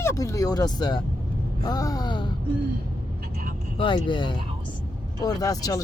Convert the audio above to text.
Yapılıyor orası? Aa. Vay be. Orada az çalış.